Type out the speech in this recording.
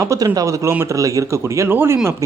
42வது கிலோமீட்டரில் இருக்கக்கூடிய லோலிம்.